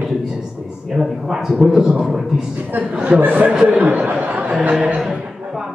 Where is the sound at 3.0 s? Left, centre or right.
Right.